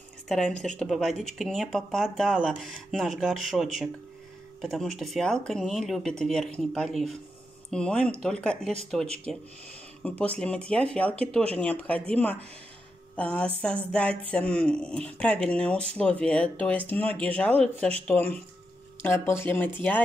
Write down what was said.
Стараемся, чтобы водичка не попадала в наш горшочек, потому что фиалка не любит верхний полив. Моем только листочки. После мытья фиалки тоже необходимо создать правильные условия. То есть многие жалуются, что после мытья